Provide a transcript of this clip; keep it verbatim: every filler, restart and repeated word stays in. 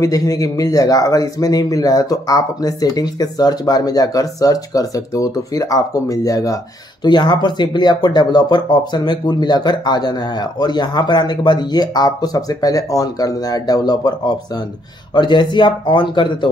भी देखने के मिल जाएगा। अगर इसमें नहीं मिल रहा है तो आप अपने सेटिंग्स के सर्च बार में जाकर सर्च कर सकते हो, तो फिर आपको मिल जाएगा। तो यहाँ पर सिंपली आपको डेवलपर ऑप्शन में कुल मिलाकर आ जाना है और यहाँ पर आने के बाद ये आपको सबसे पहले ऑन कर देना है डेवलपर ऑप्शन। और जैसे ही आप ऑन कर देते हो।